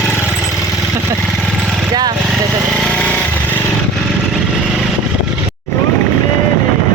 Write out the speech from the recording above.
যা।